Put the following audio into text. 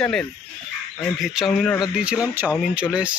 Channel. আমি veg chowmein order দিয়েছিলাম, chowmein চলে এসেছে।